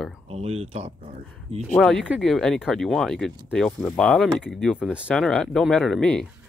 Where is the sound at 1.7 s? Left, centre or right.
Centre.